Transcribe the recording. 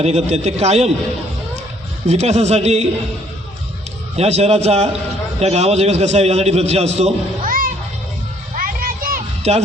कार्यकर्ते आहेत, ते कायम विकासासाठी, या शहराचा, या गावाचा विकास कसा आहे यासाठी प्रतीक्षा असतो. त्याच.